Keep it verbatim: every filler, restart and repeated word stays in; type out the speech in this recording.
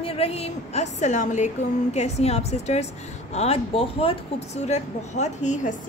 रहीम। अस्सलाम वालेकुम, कैसी हैं आप सिस्टर्स? आज बहुत खूबसूरत, बहुत ही हसीन।